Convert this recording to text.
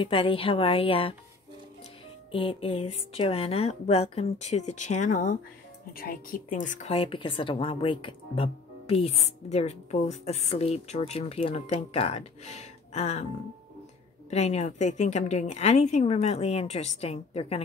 Everybody, how are ya? It is Joanna. Welcome to the channel. I try to keep things quiet because I don't want to wake the beast. They're both asleep, George and Fiona, thank God. But I know if they think I'm doing anything remotely interesting, they're going to